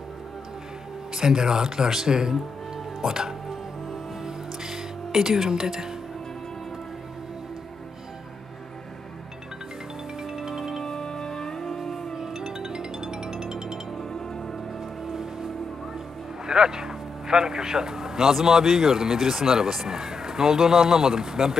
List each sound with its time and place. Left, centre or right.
1.1 s speech: centre
2.7 s music: centre
10.2 s music: centre
10.8 s music: left
12.1 s music: centre
14.0 s music: left
14.7 s music: centre
15.1 s music: centre
16.5 s speech: right